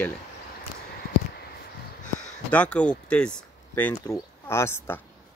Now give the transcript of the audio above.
Ele. Dacă optezi pentru asta,